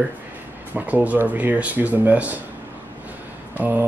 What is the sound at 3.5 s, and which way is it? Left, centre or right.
Speech, right.